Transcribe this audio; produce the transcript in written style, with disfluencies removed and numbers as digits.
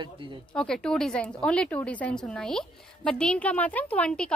Okay, two designs, only two designs ఉన్నాయి. But దీంట్లో మాత్రం 20.